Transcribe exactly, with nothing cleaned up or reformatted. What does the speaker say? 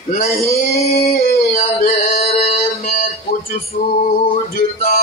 नहीं अंधेरे में कुछ सूझता।